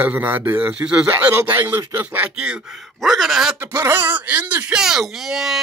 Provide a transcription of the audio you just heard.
Has an idea. She says, that little thing looks just like you. We're going to have to put her in the show.